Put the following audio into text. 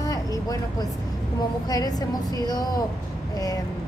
Y bueno, pues como mujeres hemos sido